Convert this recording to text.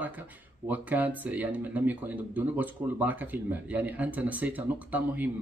وكانت يعني لم يكن عندهم الذنوب وتكون البركة في المال. يعني أنت نسيت نقطة مهمة.